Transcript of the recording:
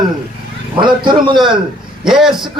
மன திரும்புங்கள். இயேசு.